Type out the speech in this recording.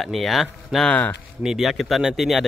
Nih ya. Nah, ini dia kita nanti ini ada.